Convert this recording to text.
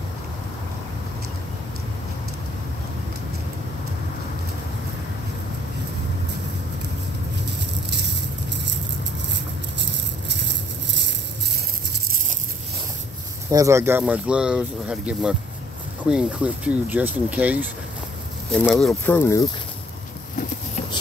As I got my gloves, I had to get my queen clip too, just in case, and my little Pro Nuke.